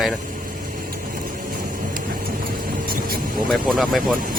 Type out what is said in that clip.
นะ โอ้ไม่พ้นครับไม่พ้น